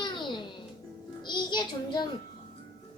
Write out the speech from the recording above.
이게 점점.